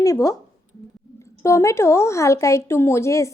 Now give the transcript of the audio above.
নেব। টমেটো হালকা একটু মজে।